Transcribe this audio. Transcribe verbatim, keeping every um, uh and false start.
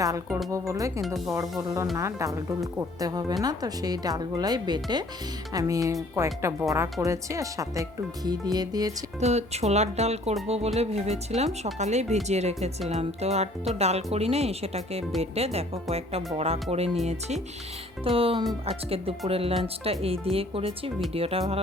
ডাল করব বলে, কিন্তু বর বলল না, ডাল ডুল করতে হবে না। তো সেই ডালগুলাই বেটে আমি কয়েকটা বড়া করেছি আর সাথে একটু ঘি দিয়ে দিয়েছি। তো ছোলার ডাল করব বলে ভেবেছিলাম, সকালেই ভিজিয়ে রেখেছিলাম, তো আর তো ডাল করি নাই, সেটাকে বেটে দেখো কয়েকটা বড়া করে নিয়েছি। তো আজকের দুপুরের লাঞ্চটা এই দিয়ে করেছি। ভিডিওটা ভালো।